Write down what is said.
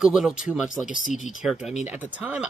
A little too much like a CG character. I mean, at the time,